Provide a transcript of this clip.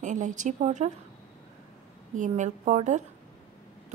इलायची पाउडर, ये milk powder.